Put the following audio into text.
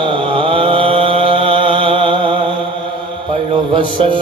पढ़ लो।